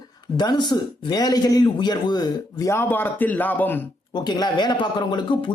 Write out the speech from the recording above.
தனுசு வேலைகளில் உயர்வு, வியாபாரத்தில் லாபம். ஓகேங்களா? வேலை பார்க்குறவங்களுக்கு.